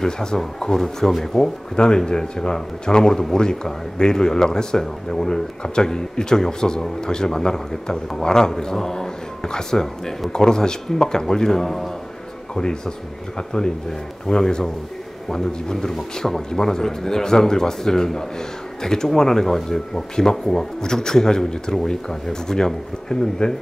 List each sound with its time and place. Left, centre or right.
0.0 s speech: centre
1.8 s speech: centre
13.5 s speech: centre